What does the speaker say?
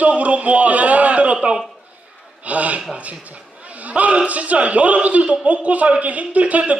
으로 모아서 예. 만들었다고. 아, 나 진짜. 아, 진짜 여러분들도 먹고 살기 힘들 텐데.